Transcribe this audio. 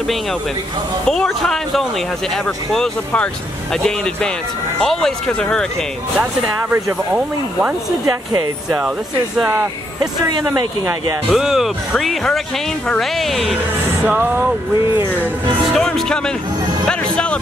Being open. 4 times only has it ever closed the parks a day in advance, always because of hurricanes. That's an average of only once a decade, so this is history in the making, I guess. Ooh, pre-hurricane parade. So weird. Storm's coming. Better celebrate.